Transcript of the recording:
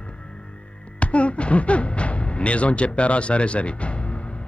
నిజం చెప్పారా? సరే సరే.